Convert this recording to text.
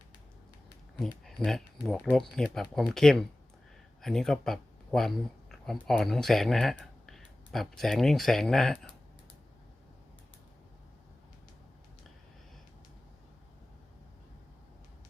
นี่นะบวกลบนี่ปรับความเข้ม อันนี้ก็ปรับความอ่อนของแสงนะฮะ ปรับแสงเร่งแสงนะฮะ